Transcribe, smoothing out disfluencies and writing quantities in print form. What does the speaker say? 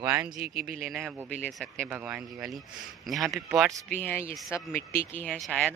भगवान जी की भी लेना है वो भी ले सकते हैं, भगवान जी वाली। यहाँ पे पॉट्स भी हैं, ये सब मिट्टी की हैं शायद।